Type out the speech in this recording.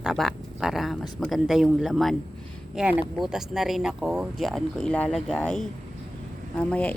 Taba para mas maganda yung laman. Yan, nagbutas na rin ako. Diyan ko ilalagay. Mamaya.